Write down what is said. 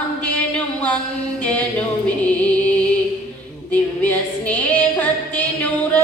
ആദ്യനും അന്ത്യനുമേ, ദിവ്യ സ്നേഹത്തിനുറ.